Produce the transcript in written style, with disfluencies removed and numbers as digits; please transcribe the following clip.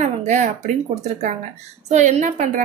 அவங்க அப்படின்னு கொடுத்துருக்காங்க. ஸோ என்ன பண்ணுறாங்க?